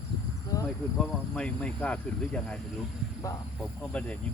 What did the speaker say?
ไม่ขึ้นเพราะว่าไม่กล้าขึ้นหรือยังไงไม่รู้ บอก ผมก็ไม่ได้นิ